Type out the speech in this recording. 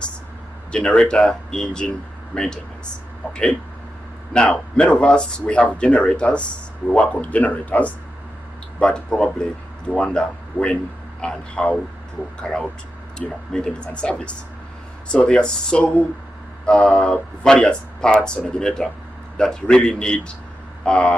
Generator engine maintenance. Okay. Now, many of us, we have generators, we work on generators, but probably you wonder when and how to carry out, maintenance and service. So there are so various parts on a generator that really need